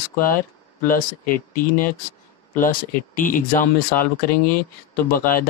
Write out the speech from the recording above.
Square plus 18x plus 80। Exam में solve करेंगे तो बाकायदा।